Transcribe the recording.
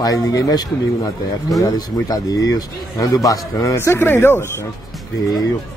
Pai, ninguém mexe comigo na terra, porque eu agradeço muito a Deus, ando bastante. Você crê em Deus? Bastante. Creio.